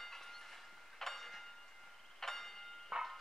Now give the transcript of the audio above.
(no speech)